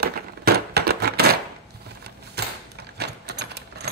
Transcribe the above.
(no speech)